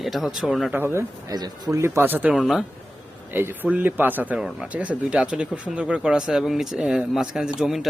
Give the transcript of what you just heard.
এটা হচ্ছে ওড়নাটা হবে, এই যে ফুললি 5 হাতের ওড়না, এই যে ফুললি 5 হাতের ওড়না, ঠিক আছে। দুইটা আঁচলই খুব সুন্দর করে করা আছে এবং নিচে মাঝখানে যে জমিনটা।